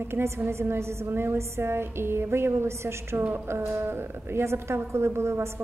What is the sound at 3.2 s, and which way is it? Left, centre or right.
Speech, right.